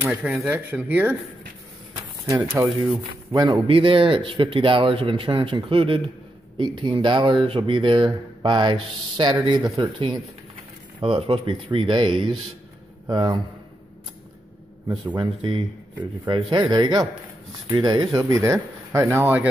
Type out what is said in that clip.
My transaction here, and it tells you when it will be there. It's $50 of insurance included. $18 will be there by Saturday the 13th, although it's supposed to be 3 days. This is Wednesday, Thursday, Friday, Saturday. There you go. It's 3 days. It'll be there. All right, now all I got